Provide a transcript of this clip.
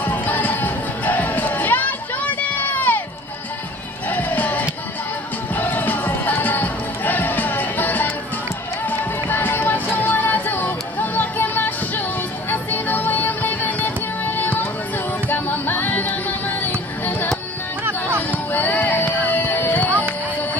Yeah, Jordan! Everybody watching what I do. Come walk in my shoes and see the way I'm living if you really want to. Got my mind on my money and I'm not going away.